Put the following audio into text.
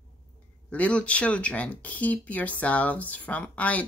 Little children, keep yourselves from idols.